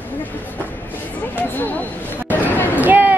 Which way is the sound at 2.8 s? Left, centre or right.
Right.